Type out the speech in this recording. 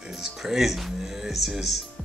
It's crazy, man. It's just.